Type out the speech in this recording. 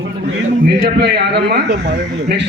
Ninjapla Yadamma. Next.